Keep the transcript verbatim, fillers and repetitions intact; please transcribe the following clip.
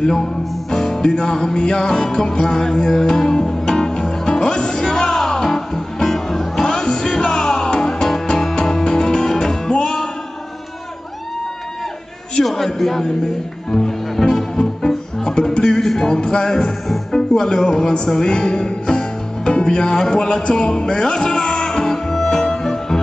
Long d'une armée en campagne. Au suivant, au suivant. Moi, j'aurais bien aimé un peu plus de tendresse, ou alors un sourire, ou bien un poil à tomber. Mais au suivant.